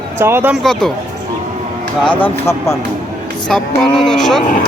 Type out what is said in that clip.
চাওয়া দাম কত? দাম 56। 56 দর্শক।